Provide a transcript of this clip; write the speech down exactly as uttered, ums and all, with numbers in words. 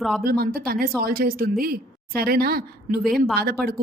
Problem అంతా తనే solve చేస్తుంది, సరేనా? నువ్వేం బాధపడకు.